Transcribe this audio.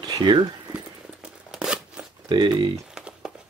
Here. They